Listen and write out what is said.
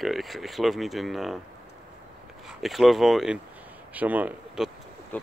Ik geloof niet in. Ik geloof wel in, zeg maar, dat.